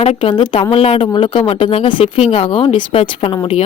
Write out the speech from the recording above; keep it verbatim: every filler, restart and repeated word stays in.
Product வந்து தமிழ்நாடு முழுக்க மட்டும்தாங்க ஷிப்பிங் ஆகும், டிஸ்பேச் பண்ண முடியும்.